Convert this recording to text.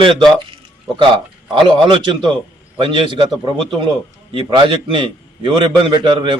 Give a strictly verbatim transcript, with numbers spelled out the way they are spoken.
ఒక ఆలో ఆలోచనతో పనిచేసి గత ప్రభుత్వంలో ఈ ప్రాజెక్ట్ని ఎవరు ఇబ్బంది పెట్టారు, రేపు.